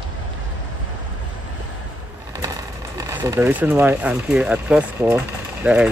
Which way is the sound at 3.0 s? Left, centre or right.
Centre.